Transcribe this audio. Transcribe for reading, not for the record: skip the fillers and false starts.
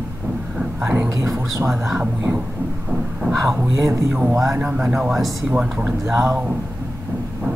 Arenge furswa dhahabu yo. Hahuyendhi yo wana mana wasi wantru ridzao.